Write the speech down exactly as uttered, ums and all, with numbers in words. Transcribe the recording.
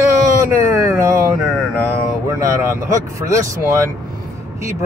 No, no, no, no, no, no, no. We're not on the hook for this one. He broke.